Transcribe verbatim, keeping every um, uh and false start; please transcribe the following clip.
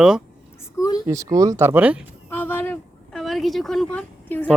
School. School, তারপরে? আবার আবার কিছুক্ষণ পর টিউশন।